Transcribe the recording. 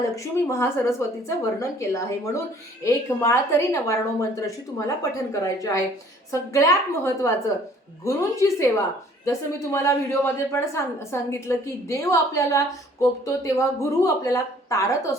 लक्ष्मी महासरस्वतीचं वर्णन केलं आहे. म्हणून एक माळ तरी नवार्णव मंत्राची तुम्हाला पठण करायचे आहे. सगळ्यात महत्त्वाचं गुरूंची सेवा. जसं मी तुम्हाला व्हिडिओमध्ये पण सांगितलं की देव आपल्याला कोपतो तेव्हा गुरु आपल्याला तारत असतो.